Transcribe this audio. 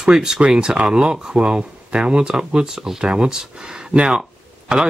Sweep screen to unlock. Well, downwards, upwards, oh, downwards. Now, I don't